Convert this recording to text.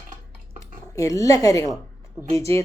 എല്ലാ കാര്യങ്ങളും.